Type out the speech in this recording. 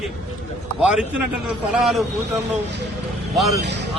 వారిచ్చినటువంటి సలహాలు, సూచనలు వారు.